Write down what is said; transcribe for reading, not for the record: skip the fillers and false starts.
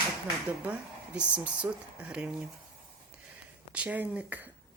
Одна доба 800 гривнів. Чайник.